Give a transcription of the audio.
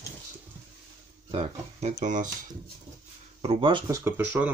Так, это у нас рубашка с капюшоном.